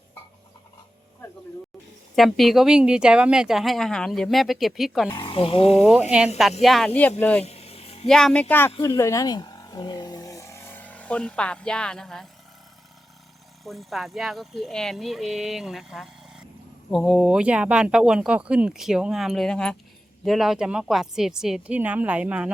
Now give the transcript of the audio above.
ค่อยก็ไม่รู้ จำปีก็วิ่งดีใจว่าแม่จะให้อาหาร เดี๋ยวแม่ไปเก็บพริกก่อน โอ้โห แอนตัดหญ้าเรียบเลย หญ้าไม่กล้าขึ้นเลยนะนี่ นี่ คนปราบหญ้านะคะ คนปราบหญ้าก็คือแอนนี่เองนะคะ โอ้โห หญ้าบ้านป้าอ้วนก็ขึ้นเขียวงามเลยนะคะ เดี๋ยวเราจะมากวาดเศษๆที่น้ำไหลมา